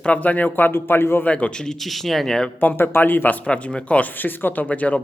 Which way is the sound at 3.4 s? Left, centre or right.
Left.